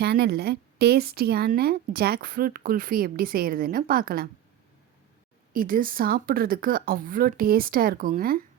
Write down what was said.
சேனலில் டேஸ்டியான jack fruit kulfi எப்படி செய்கிறதுன்னு பார்க்கலாம். இது சாப்பிட்றதுக்கு அவ்வளோ டேஸ்ட்டாக இருக்குங்க.